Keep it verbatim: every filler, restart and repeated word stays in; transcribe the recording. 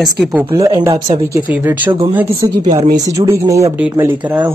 इसकी popular and आप सभी के फेवरेट शो गुम है किसी के प्यार में से जुड़ी एक नई अपडेट में लेकर आया हूं।